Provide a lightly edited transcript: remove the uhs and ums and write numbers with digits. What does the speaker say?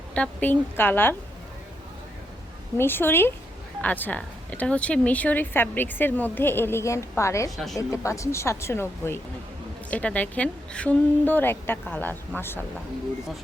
একটা pink colour, মিশরি। আচ্ছা, এটা হচ্ছে মিশরি ফ্যাব্রিক্সের মধ্যে এলিগেন্ট পাড়ের, দেখতে পাচ্ছেন 790। এটা দেখেন সুন্দর একটা কালার, মাশাআল্লাহ।